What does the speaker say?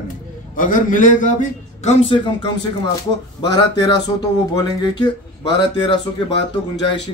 अगर मिलेगा भी कम से कम आपको 1200-1300 तो वो बोलेंगे कि 1200-1300 के बाद तो गुंजाइश ही।